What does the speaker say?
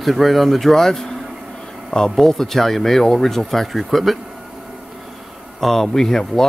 Right on the drive. Both Italian made, all original factory equipment. We have